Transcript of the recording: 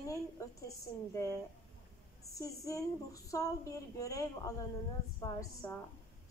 Ötesinde sizin ruhsal bir görev alanınız varsa,